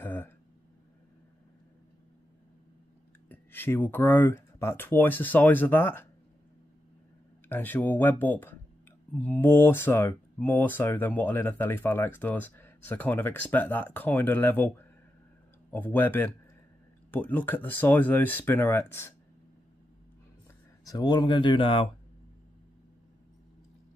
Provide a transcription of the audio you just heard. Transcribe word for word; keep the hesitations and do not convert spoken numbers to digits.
Her. She will grow about twice the size of that, and she will web up more so, more so than what a Linothele fallax does. So kind of expect that kind of level of webbing. But look at the size of those spinnerets. So all I'm gonna do now